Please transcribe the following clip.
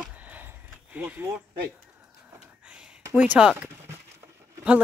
You want some more? Hey. We talk.